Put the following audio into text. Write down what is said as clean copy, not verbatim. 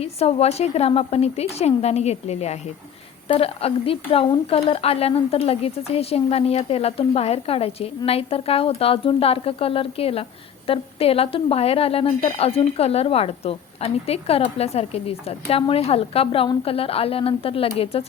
125 ग्राम आपण इथे शेंगदाणे घेतलेले आहेत. तर अगदी ब्राऊन कलर आल्यानंतर लगेचच हे शेंगदाणे या तेलातून बाहेर काढायचे, नाहीतर काय होतं, अजून डार्क कलर केला तर तेलातून बाहेर आल्यानंतर अजून कलर वाढतो आणि ते करपल्यासारखे दिसतात. त्यामुळे हलका ब्राऊन कलर आल्यानंतर लगेचच.